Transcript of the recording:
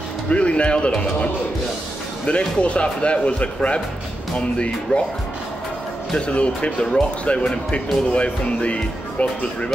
Really nailed it on that one. The next course after that was a crab on the rock. Just a little tip, the rocks they went and picked all the way from the Bosphorus River.